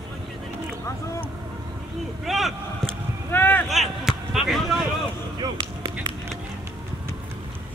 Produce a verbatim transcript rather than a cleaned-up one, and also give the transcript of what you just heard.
Langsung. Gerak.